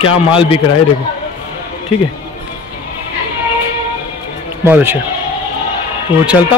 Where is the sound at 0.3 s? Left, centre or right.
Centre.